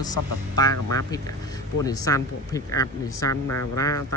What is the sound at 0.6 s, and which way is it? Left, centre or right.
Speech, centre.